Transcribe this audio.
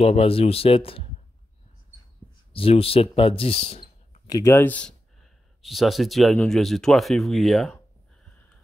3 pa 07, 07 pa 10. Ok guys, ça c'est tirage nou se 3 février.